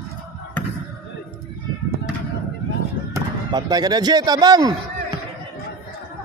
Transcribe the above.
Patay ka na, Jet, abang!